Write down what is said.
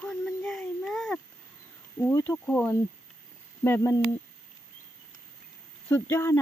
คนมันใหญ่มาก อุ้ยทุกคน แบบมัน สุดยอดนะ